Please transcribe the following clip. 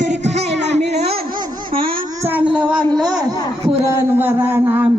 तरी खायला मिळल. हा, चांगलं वांगलं पुरण वरण.